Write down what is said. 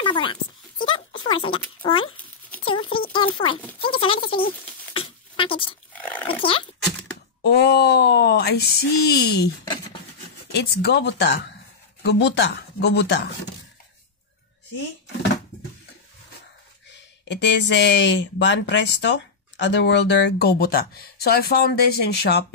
Bubble wraps. See that? It's four. So we got 1, 2, 3, and 4. Thank you, seller. This is really packaged with care. Oh, I see. It's Gobuta. Gobuta. Gobuta. See? It is a Banpresto Otherworlder Gobuta. So I found this in Shopee.